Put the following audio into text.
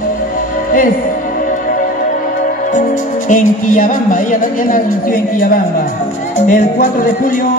Es en Quillabamba, ella nació en Quillabamba, el 4 de julio.